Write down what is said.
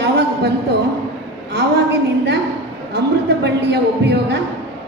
ಯಾವಾಗ ಬಂತೋ ಆವಾಗಿನಿಂದ ಅಮೃತ ಬಳ್ಳಿಯ ಉಪಯೋಗ.